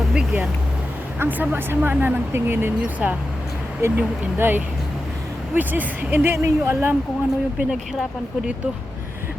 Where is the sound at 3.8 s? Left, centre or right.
Right.